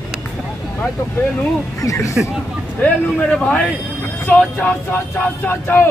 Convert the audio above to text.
मैं तो फेल हूँ, फेल हूँ मेरे भाई। सोचो सोचो सोचो।